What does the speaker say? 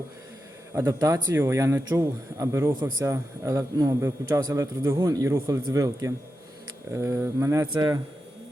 Адаптацію, я не чув, аби рухався, ну, аби включався електродвигун і рухались вилки. Мене це.